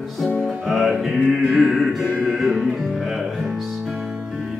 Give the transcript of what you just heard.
I hear him pass. He